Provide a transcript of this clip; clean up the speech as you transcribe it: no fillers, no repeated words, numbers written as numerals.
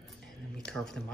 And then we carve them